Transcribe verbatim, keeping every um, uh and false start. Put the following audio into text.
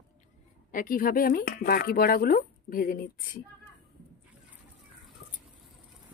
একইভাবে আমি বাকি বড়াগুলো ভেজে নিচ্ছি।